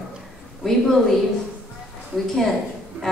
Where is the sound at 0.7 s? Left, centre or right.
Centre.